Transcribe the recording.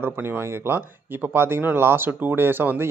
பண்ணி வாங்கிக்கலாம். இப்போ பார்த்தீங்கன்னா லாஸ்ட் 2 டேஸாக வந்து.